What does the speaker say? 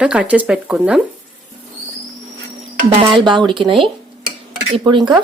Cut చేసి పెట్టుకుందాం. బ్యాల్ బాగా ఉడికినాయి. ఇప్పుడు ఇంకా.